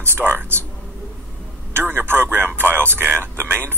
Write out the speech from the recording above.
Starts. During a program file scan, the main